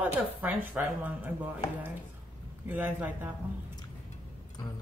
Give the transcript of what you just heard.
The French fry one I bought you guys. You guys like that one?